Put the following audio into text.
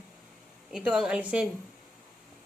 Ito ang alisin.